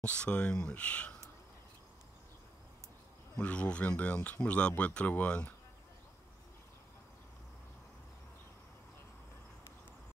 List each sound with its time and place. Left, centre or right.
0.0 s speech: centre
3.3 s speech: centre